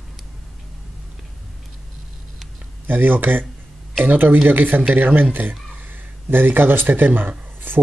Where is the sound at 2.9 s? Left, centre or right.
Right.